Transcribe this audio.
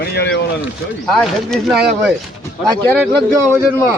હા, જગદીશ ના આયા ભાઈ. આ કેરેટ લખજો વજનમાં.